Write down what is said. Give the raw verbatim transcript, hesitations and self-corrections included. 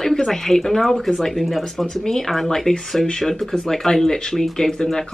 Because I hate them now, because like they never sponsored me, and like they so should, because like I literally gave them their